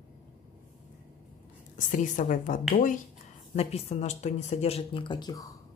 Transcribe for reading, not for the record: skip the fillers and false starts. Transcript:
С рисовой водой. Написано, что не содержит никаких.